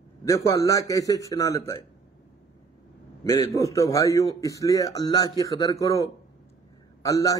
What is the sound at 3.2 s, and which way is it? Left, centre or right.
A man's voice, centre.